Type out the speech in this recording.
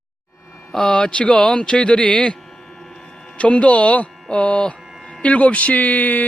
지금 저희들이 좀 더 7시.